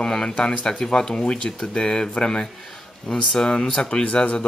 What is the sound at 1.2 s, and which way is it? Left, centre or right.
Speech, left.